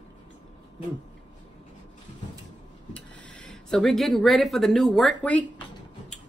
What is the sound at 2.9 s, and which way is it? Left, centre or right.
Speech, centre.